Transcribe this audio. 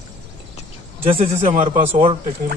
जैसे जैसे हमारे पास और टेक्निकल